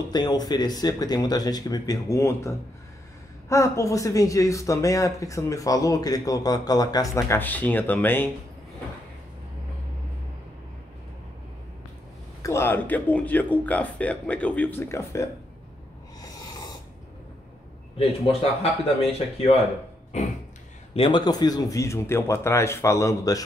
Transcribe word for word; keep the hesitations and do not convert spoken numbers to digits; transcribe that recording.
Tenho a oferecer, porque tem muita gente que me pergunta. Ah, pô, você vendia isso também? Ah, por que você não me falou? Queria que eu colocasse na caixinha também. Claro que é bom dia com café. Como é que eu vivo sem café? Gente, vou mostrar rapidamente aqui, olha. Lembra que eu fiz um vídeo um tempo atrás falando das